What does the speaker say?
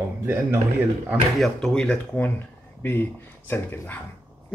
لأنه هي العملية الطويلة تكون بسلق اللحم.